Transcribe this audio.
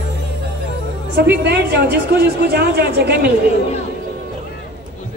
सभी बैठ जाओ, जिसको जिसको जहां जहां जगह मिल रही है।